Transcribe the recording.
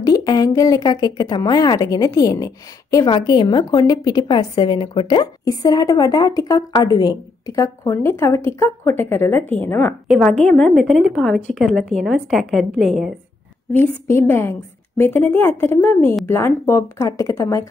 පොඩි ඇන්ගල් එකක් එක්ක තමයි අරගෙන තියෙන්නේ. ඒ වගේම කොණ්ඩේ පිටිපස්ස වෙනකොට ඉස්සරහට වඩා ටිකක් අඩුවෙන් ටිකක් කොණ්ඩේ තව ටිකක් කොට කරලා තියෙනවා. ඒ වගේම මෙතනදි පාවිච්චි කරලා තියෙනවා ස්ටැකඩ් ලේයර්ස්. විස්පි බැංක්ස්. මෙතනදී ඇත්තටම මේ බ්ලන්ට් බොබ් කට් එක තමයි.